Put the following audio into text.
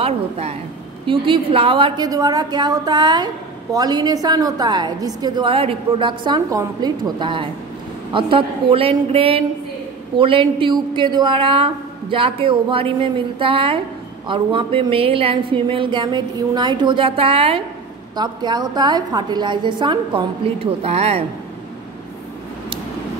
होता है, क्योंकि फ्लावर के द्वारा क्या होता है? पॉलिनेशन होता है, जिसके द्वारा रिप्रोडक्शन कंप्लीट होता है। अर्थात pollen grain pollen tube के द्वारा जाके ओवरी में मिलता है और वहाँ पे male and female gamete unite हो जाता है, तब क्या होता है? फर्टिलाइजेशन कंप्लीट होता है।